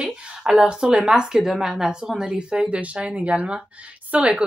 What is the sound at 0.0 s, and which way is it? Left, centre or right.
A woman's voice, centre.